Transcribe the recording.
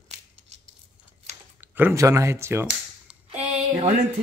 그럼 전화했죠. 에이. 얼른.